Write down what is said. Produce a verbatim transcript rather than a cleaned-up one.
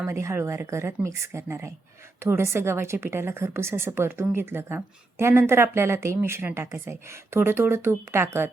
मध्ये हळूवार करत मिक्स करणार आहे. थोडंसं गव्हाच्या पिठाला खरपूस असं परतून घेतलं का, त्यानंतर आपल्याला ते मिश्रण टाकायचं आहे. थोडं थोडं तूप टाकत.